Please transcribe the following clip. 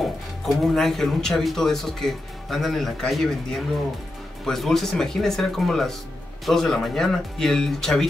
Como un ángel, un chavito de esos que andan en la calle vendiendo pues dulces. Imagínense, eran como las 2 de la mañana y el chavito